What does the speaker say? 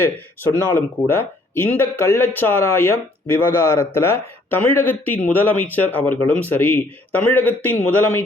சொன்னாலும் கூட இந்த கள்ளச்சாராய விவகாரத்தில் தமிழகத்தின் முதலமைச்சர் அவர்களும் சரி, தமிழகத்தின் முதலமைச்சர்.